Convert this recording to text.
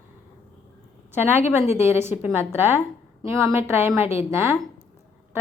ಚೆನ್ನಾಗಿ ಬಂದಿದೆ ಈ ರೆಸಿಪಿ ಮಾತ್ರ. ನೀವು ಒಮ್ಮೆ ಟ್ರೈ ಮಾಡಿ ಇದನ್ನ.